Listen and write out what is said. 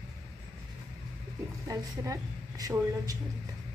That's it at shoulder joint.